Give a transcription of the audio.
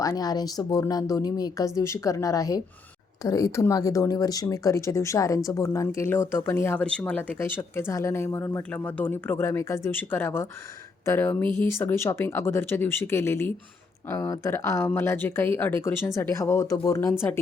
आणि आर्यन्सचं बोरनान दोन्ही मी एकाच दिवशी करणार आहे. तर इथून मागे दोन्ही वर्षी मी करीच्या दिवशी आर्यनचं बोरनान केलं होतं, पण ह्यावर्षी मला ते काही शक्य झालं नाही, म्हणून म्हटलं मग दोन्ही प्रोग्राम एकाच दिवशी करावं. तर मी ही सगळी शॉपिंग अगोदरच्या दिवशी केलेली. तर मला जे काही डेकोरेशनसाठी हवं होतं बोरनांसाठी.